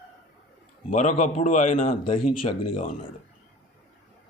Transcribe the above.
మరొకప్పుడు ఆయన దహించు అగ్నిగా ఉన్నాడు.